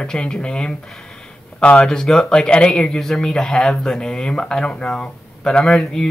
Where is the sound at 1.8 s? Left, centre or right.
Centre.